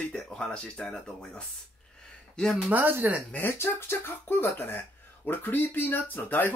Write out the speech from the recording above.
いてお話ししたいなと思います。いや、マジでね、めちゃくちゃかっこよかったね。俺、 Creepy Nuts の大フ